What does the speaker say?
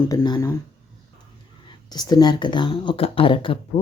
ఉంటున్నాను. చూస్తున్నారు కదా, ఒక అరకప్పు.